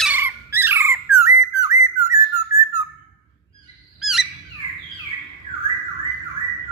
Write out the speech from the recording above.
(no speech)